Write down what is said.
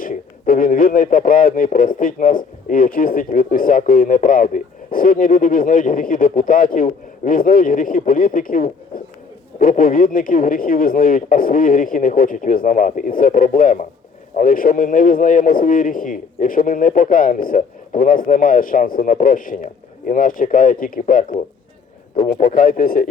То Він вірний та праведний, простить нас і очистить від усякої неправди. Сьогодні люди визнають гріхи депутатів, визнають гріхи політиків, проповідників гріхи визнають, а свої гріхи не хочуть визнавати. І це проблема. Але якщо ми не визнаємо свої гріхи, якщо ми не покаємося, то у нас немає шансу на прощення. І нас чекає тільки пекло. Тому покайтеся.